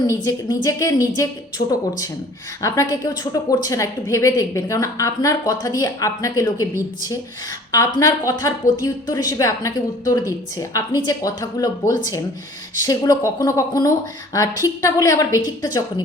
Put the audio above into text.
নিজেকে নিজে ছোট করছেন, আপনাকে কেউ ছোট করছে না, একটু ভেবে দেখবেন। কারণ আপনার কথা দিয়ে আপনাকে লোকে বিঁধছে, আপনার কথার প্রতি উত্তর হিসেবে আপনাকে উত্তর দিচ্ছে। আপনি যে কথাগুলো বলছেন সেগুলো কখনো কখনো ঠিকটা বলে আবার বেঠিকটা যখনই।